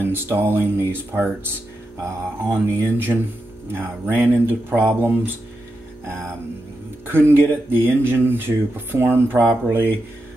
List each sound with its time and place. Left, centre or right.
0.0 s speech: right